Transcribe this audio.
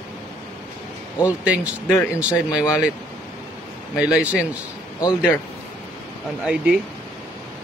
All things there inside my wallet. My license, all there. And ID.